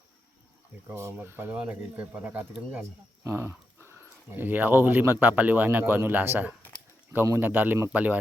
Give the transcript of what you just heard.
Ikaw ang magpaliwanag, ikaw pa nakatikim dyan. Oo. Sige, ako huli magpapaliwanag kung ano lasa. Ikaw muna, darling, magpaliwanag.